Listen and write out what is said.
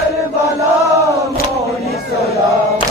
Karbala.